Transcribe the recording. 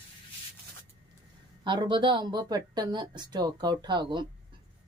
60 ആകുമ്പോൾ പെട്ടെന്ന് stock out ആകും.